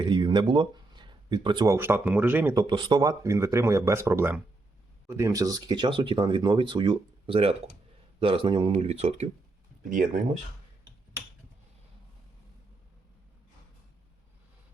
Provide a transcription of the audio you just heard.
Перегрівів не було. Відпрацював в штатному режимі, тобто 100 Вт він витримує без проблем. Подивимося, за скільки часу Титан відновить свою зарядку. Зараз на ньому 0%. Під'єднуємось.